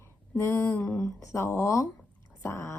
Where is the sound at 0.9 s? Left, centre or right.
Left.